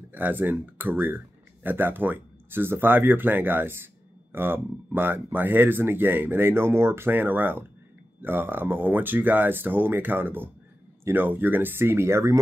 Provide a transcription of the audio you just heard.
as in career at that point. This is the 5-year plan, guys. My head is in the game. It ain't no more playing around. I want you guys to hold me accountable. You know, you're going to see me every morning.